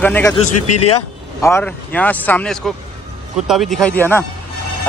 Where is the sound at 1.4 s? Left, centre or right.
Centre.